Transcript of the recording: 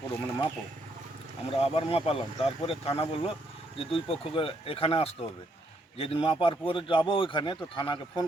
করো, মানে মাপো। আমরা আবার মাপালাম। তারপরে থানা বললো যে দুই পক্ষকে এখানে আসতে হবে। যেদিন মাপার পরে যাবো ওইখানে, তো থানাকে ফোন।